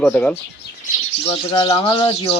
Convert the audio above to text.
গতকাল? গতকাল আমার কি।